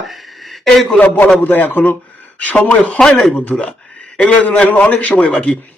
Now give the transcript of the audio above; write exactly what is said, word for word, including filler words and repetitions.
এইগুলা বলা বোধহয় এখনো সময় হয় নাই বন্ধুরা, এগুলোর জন্য এখন অনেক সময় বাকি।